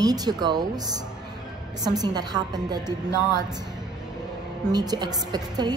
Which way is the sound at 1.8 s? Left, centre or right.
Centre.